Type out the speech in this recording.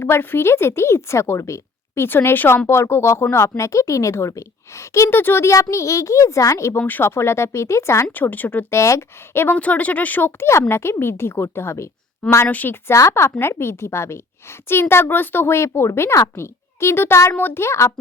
একবার ফিরে যেতে ইচ্ছা করবে। পিছনের সম্পর্ক কখনো আপনাকে টেনে ধরবে, কিন্তু যদি আপনি এগিয়ে যান এবং সফলতা পেতে চান, ছোট ছোট ত্যাগ এবং ছোট ছোট শক্তি আপনাকে বৃদ্ধি করতে হবে। মানসিক চাপ আপনার বৃদ্ধি পাবে, চিন্তাগ্রস্ত হয়ে পড়বেন আপনি, কিন্তু তার মধ্যে।